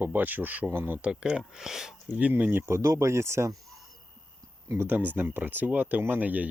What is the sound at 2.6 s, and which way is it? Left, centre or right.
Speech, right.